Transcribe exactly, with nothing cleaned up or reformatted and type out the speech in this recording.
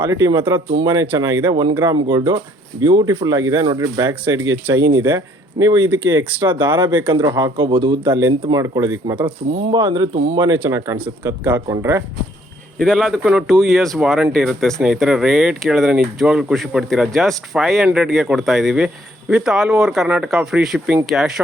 Quality ಮಾತ್ರ ತುಂಬಾ ಚೆನ್ನಾಗಿದೆ. One gram gold beautiful ಆಗಿದೆ ನೋಡ್ರಿ. ಬ್ಯಾಕ್ ಸೈಡ್ಗೆ ಚೈನ್ ಇದೆ. ನೀವು ಇದಕ್ಕೆ ಎಕ್ಸ್ಟ್ರಾ ದಾರ ಬೇಕಂದ್ರೂ ಹಾಕೋಬೋದು. ಉದ್ದ ಲೆಂತ್ ಮಾಡ್ಕೊಳ್ಳೋದಕ್ಕೆ ಮಾತ್ರ ತುಂಬ ಅಂದರೆ ತುಂಬಾ ಚೆನ್ನಾಗಿ ಕಾಣಿಸುತ್ತೆ ಕತ್ಕ ಹಾಕೊಂಡ್ರೆ. ಇದೆಲ್ಲದಕ್ಕೂ two years warranty ಇರುತ್ತೆ ಸ್ನೇಹಿತರೆ. ರೇಟ್ ಕೇಳಿದ್ರೆ ನಿಜವಾಗ್ಲೂ ಖುಷಿ ಪಡ್ತೀರಾ. ಜಸ್ಟ್ ಫೈವ್ ಹಂಡ್ರೆಡ್ಗೆ ಕೊಡ್ತಾ ಇದ್ದೀವಿ, with all over Karnataka free shipping, cash.